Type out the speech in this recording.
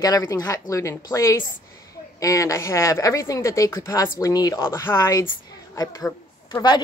Got everything hot glued in place, and I have everything that they could possibly need, all the hides. I provided